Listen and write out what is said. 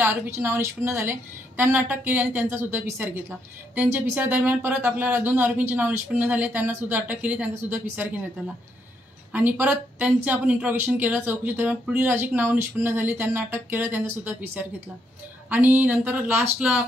आरोपीचे नाव निष्पन्न झाले, त्यांना अटक केली आणि त्यांचासुद्धा PCR घेतला. त्यांच्या PCR दरम्यान परत आपल्याला दोन आरोपींचे नाव निष्पन्न झाले, त्यांनासुद्धा अटक केली, त्यांचासुद्धा PCR घेण्यात आला. आणि परत त्यांचे आपण इंट्रॉगेशन केलं. चौकशी दरम्यान पुढील अधिक नाव निष्पन्न झाले, त्यांना अटक केलं, त्यांचासुद्धा PCR घेतला. आणि नंतर लास्टला.